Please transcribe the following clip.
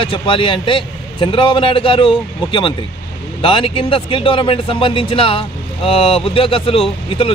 చెప్పాలి అంటే చంద్రబాబు నాయుడు గారు ముఖ్యమంత్రి, దాని కింద స్కిల్ డెవలప్మెంట్ సంబంధించిన ఉద్యోగస్తులు ఇతరులు.